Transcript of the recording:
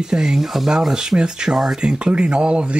Everything about a Smith chart, including all of